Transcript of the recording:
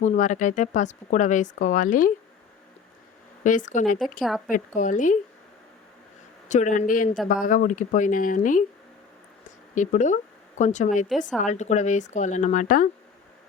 Spoon వరకు అయితే పసుపు కూడా వేసుకోవాలి. వేసుకొని అయితే క్యాప్ పెట్టుకోవాలి. చూడండి ఎంత బాగా ఉడికిపోయినాయని. ఇప్పుడు కొంచెం అయితే సాల్ట్ కూడా వేసుకోవాలన్నమాట.